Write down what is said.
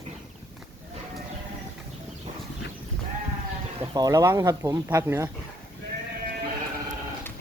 ก็เฝ้าระวังครับผมภาคเหนือ